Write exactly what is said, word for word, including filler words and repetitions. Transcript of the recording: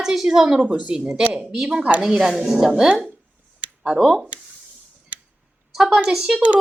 가지 시선으로 볼 수 있는데 미분 가능이라는 지점은 바로 첫 번째 식으로.